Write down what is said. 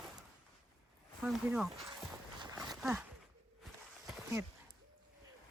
เบิ่งพี่น้อง ค่ะ เห็ด